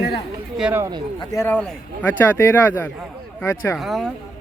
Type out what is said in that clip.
13 वाला आहे. हा 13वाला आहे. अच्छा, 13,000. अच्छा. हा.